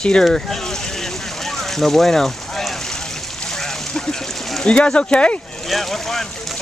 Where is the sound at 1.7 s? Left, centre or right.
Centre.